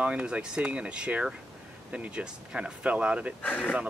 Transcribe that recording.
And he was like sitting in a chair. Then he just kind of fell out of it, and he was on the